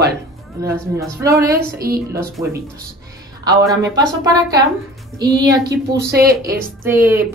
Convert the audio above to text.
Igual, las mismas flores y los huevitos. Ahora me paso para acá y aquí puse este